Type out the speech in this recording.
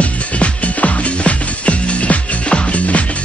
(no speech)